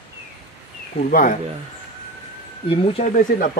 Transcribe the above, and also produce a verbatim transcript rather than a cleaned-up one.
Curvada. Y muchas veces la